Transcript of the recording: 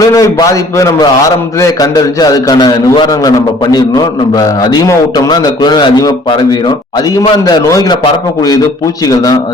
குலைநோய் பாதிப்பு நம்ம ஆரம்பத்திலே கண்டறிஞ்சு அதுக்கான நிவாரணங்களை நம்ம பண்ணிடணும். நம்ம அதிகமா விட்டோம்னா அந்த குலைநோய் அதிகமா பரவிடும். அதிகமா இந்த நோய்களை பரப்பக்கூடியது பூச்சிகள் தான்.